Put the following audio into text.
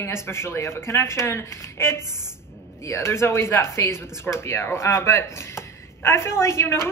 Especially of a connection. It's, yeah, there's always that phase with the Scorpio. But I feel like you know who